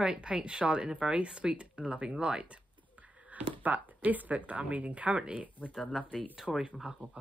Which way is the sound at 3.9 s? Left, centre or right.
Right.